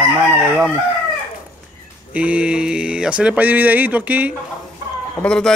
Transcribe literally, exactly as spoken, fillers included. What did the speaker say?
Hermana, volvamos. Y hacerle par de videitos aquí. Vamos a tratar.